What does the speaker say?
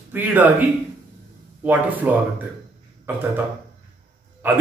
Speed ಆಗಿ water flow ಆಗುತ್ತೆ. ಅರ್ಥ ಆಯ್ತಾ?